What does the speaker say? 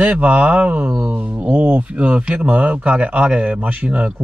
Deva, o firmă care are mașină cu